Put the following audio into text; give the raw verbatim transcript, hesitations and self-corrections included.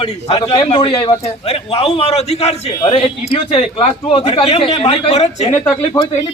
હા, તો કેમ દોડી આવ્યા છે? અરે, આવું મારો અધિકાર છે. અરે, એ ટીડીઓ છે, ક્લાસ ટુ અધિકારી છે. કેમ ને? મારી એને કઈ- ફરજ છે. એને તકલીફ હોય તો એની.